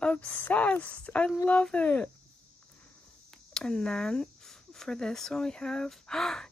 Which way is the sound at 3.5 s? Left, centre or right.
Centre.